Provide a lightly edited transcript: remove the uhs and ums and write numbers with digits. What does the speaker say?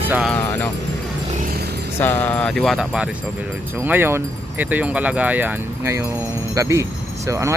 Sa ano, sa Diwata Pares Overload. So ngayon, ito yung kalagayan ngayong gabi. So ano